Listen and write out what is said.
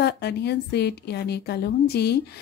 Onion seed यानी कलौंजी।